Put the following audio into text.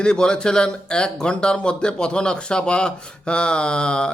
তিনি বলেছিলেন 1 ঘন্টার মধ্যে পথনকশা বা।